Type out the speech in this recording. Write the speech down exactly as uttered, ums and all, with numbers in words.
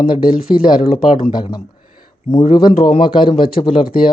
ഡൽഫിയിലെ അരുളപ്പാടുണ്ടാകണം. മുഴുവൻ റോമാക്കാരും വച്ചു പുലർത്തിയ.